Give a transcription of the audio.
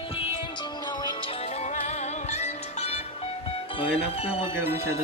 Oh, enough na. Huwag ka na masyado.